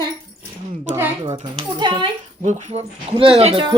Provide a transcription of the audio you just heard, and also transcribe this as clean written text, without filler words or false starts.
দাঁত ব্যথা। উঠাই। খুলে যাবে।